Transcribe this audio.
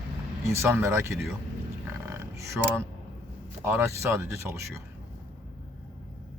İnsan merak ediyor. Şu an araç sadece çalışıyor.